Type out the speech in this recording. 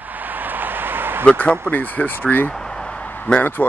The company's history, Manitowoc